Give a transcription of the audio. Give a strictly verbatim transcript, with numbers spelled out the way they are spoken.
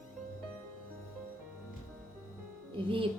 Вік.